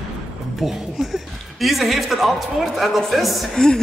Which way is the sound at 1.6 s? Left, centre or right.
Centre.